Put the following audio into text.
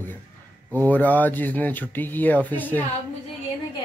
और आज इसने छुट्टी की है ऑफिस से। आप मुझे ये ना।